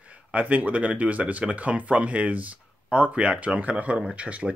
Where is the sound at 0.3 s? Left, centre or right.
Right.